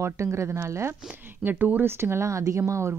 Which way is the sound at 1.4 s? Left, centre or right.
Right.